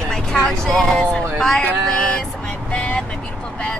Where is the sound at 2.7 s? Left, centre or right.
Left.